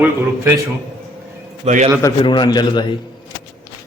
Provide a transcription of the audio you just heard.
करू, फ्रेश हो. बघायला तर फिरवून आणलेलंच आहे.